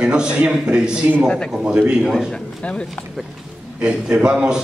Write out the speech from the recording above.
Que no siempre hicimos como debimos, vamos.